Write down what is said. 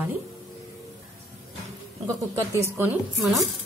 ఒక కుక్కర్ తీసుకొని మనం